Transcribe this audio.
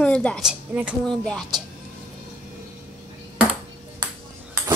Land that, and I can land that.